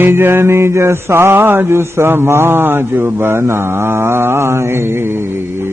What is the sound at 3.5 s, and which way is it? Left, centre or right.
Mantra, right.